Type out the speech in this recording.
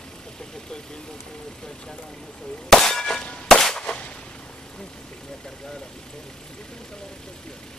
Hasta que estoy viendo que plancharon en ese día. Tenía cargada la pistola. Yo tengo esa la.